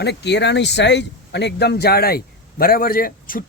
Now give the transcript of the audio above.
અને કેરાની સાઈઝ અને એકદમ જાડાઈ, બરાબર છે.